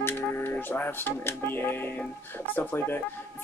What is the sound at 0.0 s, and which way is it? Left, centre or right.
Speech, left.